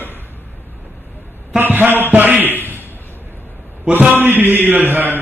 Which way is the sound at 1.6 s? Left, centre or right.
Right.